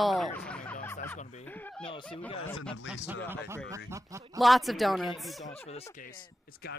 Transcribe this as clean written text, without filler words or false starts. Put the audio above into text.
That's gonna be. No, see, we got That's at least a bakery. Lots of donuts. Donuts for this case. It's got.